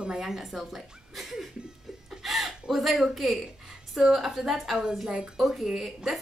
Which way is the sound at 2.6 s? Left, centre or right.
Centre.